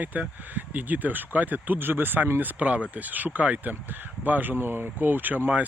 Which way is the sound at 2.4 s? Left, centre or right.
Right.